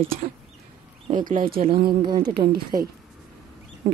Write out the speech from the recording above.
வச்சேன். சொல்லுவாங்க. இங்கே வந்து 25.